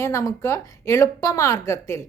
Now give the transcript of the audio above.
നമുക്ക് എളുപ്പമാർഗത്തിൽ.